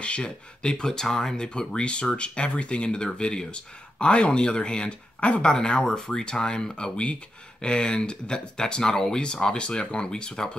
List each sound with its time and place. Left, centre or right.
0.0 s speech: left